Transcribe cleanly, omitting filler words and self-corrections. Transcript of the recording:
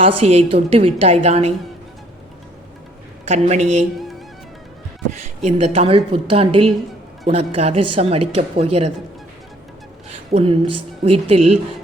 ராசியை தொட்டு விட்டாய்தானே கண்மணியே. இந்த தமிழ் புத்தாண்டில் உனக்கு அதிர்ஷ்டம் அடிக்கப் போகிறது. உன் வீட்டில்.